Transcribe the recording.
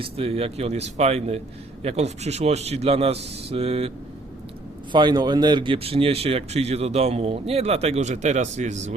Jaki on jest fajny, jak on w przyszłości dla nas fajną energię przyniesie, jak przyjdzie do domu. Nie dlatego, że teraz jest zły.